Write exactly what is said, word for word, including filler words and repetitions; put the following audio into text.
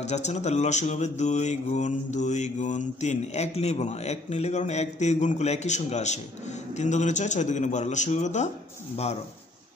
যাচ্ছে না, তাহলে লসাগু হবে দুই গুণ দুই গুণ তিন। এক নিব না, এক নিলে কারণ এক দিয়ে গুণ করলে একই সংখ্যা আসে। তিন দুগুণে ছয়, ছয় দুগুণে বারো, লসাগু কত? বারো।